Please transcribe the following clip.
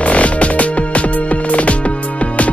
(no speech)